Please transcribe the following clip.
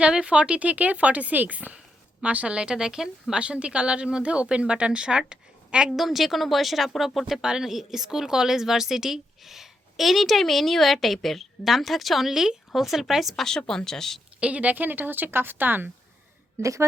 যাবে 40 থেকে 46। মাশাল্লাহ, এটা দেখেন বাসন্তী কালারের মধ্যে open button shirt, একদম যে কোনো বয়সের আপুরা পরতে পারেন, school, college, varsity, any time anywhere টাইপের। দাম থাকছে only wholesale price 550। এই যে দেখেন, এটা হচ্ছে কাফতান, দেখতে।